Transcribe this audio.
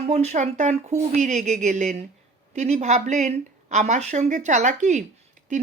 ব্রাহ্মণ সন্তান খুবই রেগে গেলেন। তিনি ভাবলেন, আমার সঙ্গে চালাকি। তিনি।